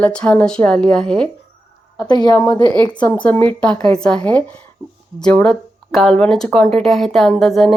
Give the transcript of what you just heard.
छान अशी आली आहे. आता यामध्ये 1 चमचा मीठ टाकायचं आहे. जेवढं कालवणाची क्वांटिटी आहे त्या अंदाजाने.